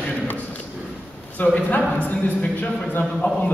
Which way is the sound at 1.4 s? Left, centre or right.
Left.